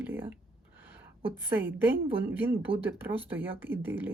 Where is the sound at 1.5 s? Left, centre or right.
Centre.